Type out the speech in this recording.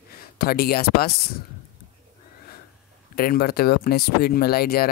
30 के आसपास। ट्रेन बढ़ते हुए अपने स्पीड में लाइट जा रहा है।